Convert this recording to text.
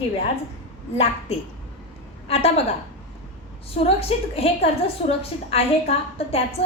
व्याज लागते. आता बघा, सुरक्षित हे कर्ज सुरक्षित आहे का? तर त्याचं